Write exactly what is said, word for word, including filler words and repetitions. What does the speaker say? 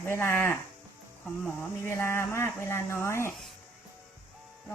เวลา ของหมอมีเวลามากเวลาน้อย